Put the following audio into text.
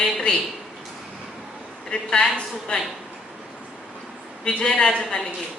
Gayatri, ഒരു trans woman, Vijayaraja മല്ലിക.